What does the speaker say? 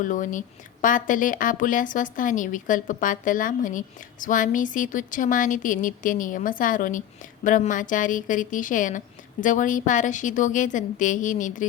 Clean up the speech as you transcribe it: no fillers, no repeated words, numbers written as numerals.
Bologna. पातले आपुल्या Swasthani विकल्प पातला म्हणी. स्वामीसी तुच्छ मानिती नित्य नियम सारोनी. ब्रह्मचारी करीती शयन. जवळी पारशी दोघे जण तेही निद्रित.